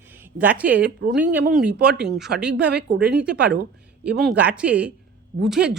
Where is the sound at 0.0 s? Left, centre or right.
Centre.